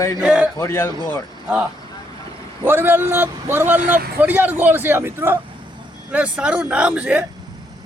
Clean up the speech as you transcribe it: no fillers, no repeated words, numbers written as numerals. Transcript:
ખોડિયાર ગોળ. હા, બોરવેલનો ખોડિયાર ગોળ છે આ મિત્રો, એટલે સારું નામ છે.